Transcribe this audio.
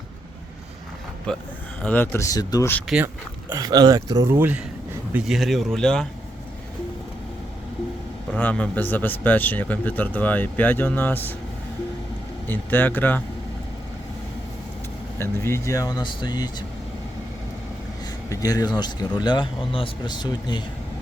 Електросідушки, електроруль, підігрів руля. Програма без забезпечення, комп'ютер 2.5 у нас. Integra. Nvidia у нас стоїть. Підігрів, знову ж таки, руля у нас присутній.